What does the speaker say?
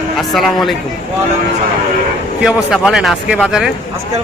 আসসালামু আলাইকুম। কি অবস্থা বলেন আজকে বাজারে? আজকের।